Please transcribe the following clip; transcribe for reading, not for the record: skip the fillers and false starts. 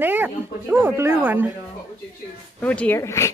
There. Oh, a blue one. Oh dear.